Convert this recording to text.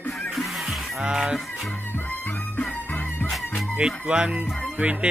8120.